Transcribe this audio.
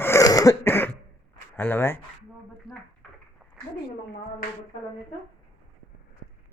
Ano ba? Lobat na. Dali namang mga lobat pala nito.